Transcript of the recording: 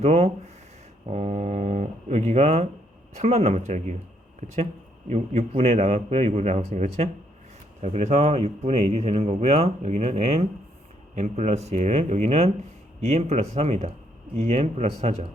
도 여기가 3만 남았죠, 여기. 그치? 6분의 나갔고요. 6으로 나갔으니까, 그치? 자, 그래서 6분의 1이 되는 거고요. 여기는 n, n 플러스 1, 여기는 2n 플러스 3이다. 2n 플러스 4죠.